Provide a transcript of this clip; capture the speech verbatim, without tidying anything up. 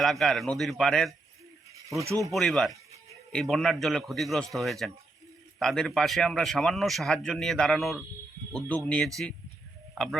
এলাকার নদীর পাড়ের প্রচুর পরিবার এই বন্যার জলে ক্ষতিগ্রস্ত হয়েছেন। তাদের পাশে আমরা সামান্য সাহায্য নিয়ে দাঁড়ানোর উদ্যোগ নিয়েছি। আপনারা।